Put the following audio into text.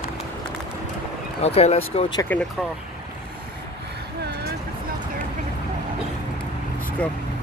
Okay, let's go check in the car. If it's not there, I'm gonna cry. Let's go.